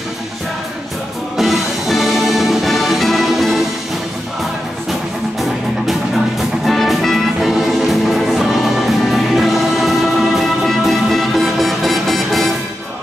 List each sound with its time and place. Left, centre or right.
1.3 s music: centre
6.6 s music: centre